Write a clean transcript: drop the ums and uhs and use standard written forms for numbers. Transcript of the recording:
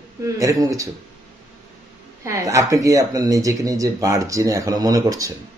এরকম কিছু? হ্যাঁ। আপনি কি আপনার নিজেকে নিজে ভার্জিন এখনো মনে করছেন?